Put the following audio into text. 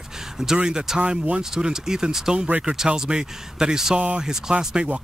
And during the time, one student, Ethan Stonebreaker, tells me that he saw his classmate walk